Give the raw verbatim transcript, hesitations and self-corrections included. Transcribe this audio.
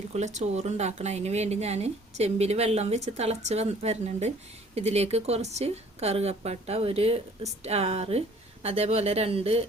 ഇതിലേക്കുള്ള ചോറുണ്ടാക്കണം. അതിന് വേണ്ടി ഞാൻ ചെമ്പിൽ വെള്ളം വെച്ച് തിളച്ച് വന്ന് വരുന്നുണ്ട്. ഇതിലേക്ക് കുറച്ച് കറുകപ്പട്ട, ഒരു സ്റ്റാറ്, അതേപോലെ രണ്ട്.